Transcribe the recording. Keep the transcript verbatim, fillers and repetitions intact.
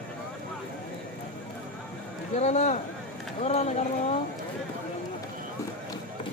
విజయరానా ఎవరన్నా కడదాం.